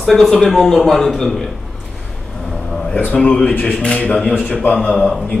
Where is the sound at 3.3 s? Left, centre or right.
Centre.